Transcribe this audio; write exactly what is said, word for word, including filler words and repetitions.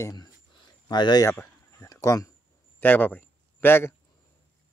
Mas aí, rapaz. Come. Pega, papai. Pega.